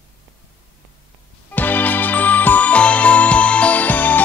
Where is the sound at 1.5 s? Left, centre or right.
Left.